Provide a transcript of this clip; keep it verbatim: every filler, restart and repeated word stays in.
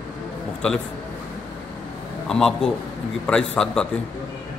मुख्तलिफ। हम आपको इनकी प्राइस साथ बताते हैं।